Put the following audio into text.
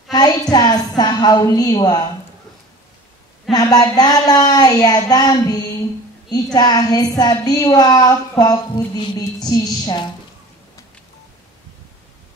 Haitasahauliwa, na badala ya dhambi itahesabiwa kwa kuthibitisha.